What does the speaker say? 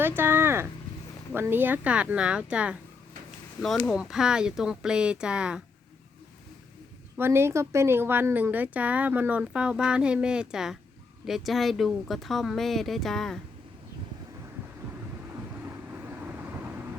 ด้อจ้า วันนี้อากาศหนาวจ้ะ นอนห่มผ้าอยู่ตรงเปลจ้า วันนี้ก็เป็นอีกวันหนึ่งเด้อจ้า มานอนเฝ้าบ้านให้แม่จ้ะ เดี๋ยวจะให้ดูกระท่อมแม่เด้อจ้า